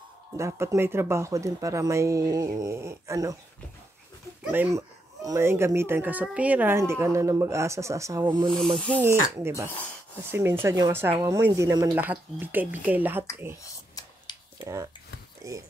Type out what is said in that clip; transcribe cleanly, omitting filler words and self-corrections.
Dapat may trabaho din para may, ano, may gamitan ka sa pera, hindi ka na mag-asa sa asawa mo na manghingi, di ba? Kasi minsan yung asawa mo, hindi naman lahat bigay-bigay lahat eh. Kaya,